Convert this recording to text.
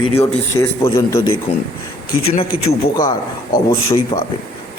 ভিডিওটি শেষ পর্যন্ত দেখুন, কিছু না কিছু উপকার অবশ্যই পাবেন।